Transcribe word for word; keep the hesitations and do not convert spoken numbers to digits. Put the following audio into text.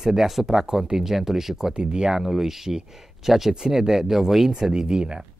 Deasupra contingentului și cotidianului și ceea ce ține de, de o voință divină.